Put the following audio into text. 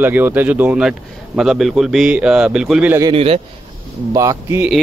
लगे होते हैं, जो दो नट मतलब बिल्कुल भी लगे नहीं थे। बाकी।